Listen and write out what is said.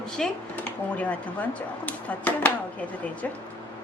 조금씩 봉우리 같은 건 조금씩 더 튀어나오게 해도 되죠.